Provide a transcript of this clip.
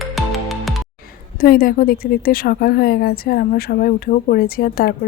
তো এই দেখো, দেখতে দেখতে সকাল হয়ে গেছে আর আমরা সবাই উঠেও পড়েছি। আর তারপরে